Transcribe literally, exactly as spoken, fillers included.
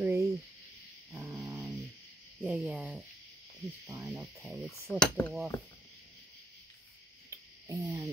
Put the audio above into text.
Three. Um, yeah, yeah, he's fine. Okay, it slipped off. And